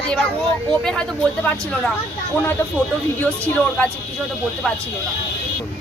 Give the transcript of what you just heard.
এবার ও ওপেন হয়তো বলতে পারছিল না, কোন হয়তো ফটো ভিডিওস ছিল ওর কাছে, কিছু হয়তো বলতে পারছিল না।